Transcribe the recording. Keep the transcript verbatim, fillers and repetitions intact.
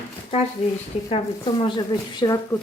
Każdy jest ciekawy, co może być w środku.